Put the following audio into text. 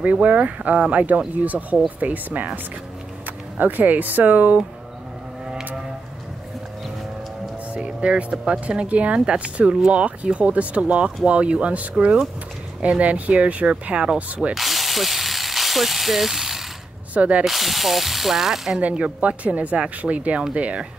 Everywhere. I don't use a whole face mask. Okay, so let's see, there's the button again. That's to lock. You hold this to lock while you unscrew. And then here's your paddle switch. You push this so that it can fall flat, and then your button is actually down there.